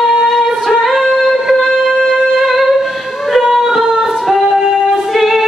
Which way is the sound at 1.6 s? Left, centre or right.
Centre.